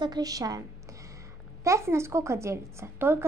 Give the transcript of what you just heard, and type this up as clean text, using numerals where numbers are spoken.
Сокращаем. 5 на сколько делится? Только